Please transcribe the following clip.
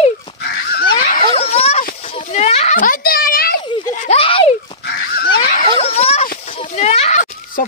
So.